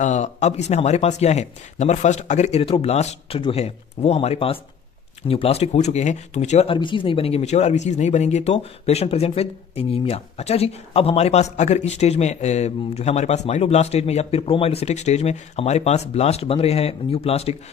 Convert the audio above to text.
अब इसमें हमारे पास क्या है, नंबर फर्स्ट, अगर एरिथ्रोब्लास्ट जो है वो हमारे पास न्यूप्लास्टिक हो चुके हैं तो मेच्योर आरबीसीज नहीं बनेंगे, मेच्योर आरबीसीज नहीं बनेंगे तो patient present with anaemia. अच्छा जी, अब हमारे पास अगर इस स्टेज में जो है हमारे पास माइलोब्लास्ट स्टेज में या फिर प्रोमाइलोसिटिक स्टेज में हमारे पास ब्लास्ट बन रहे हैं न्यूप्लास्टिक,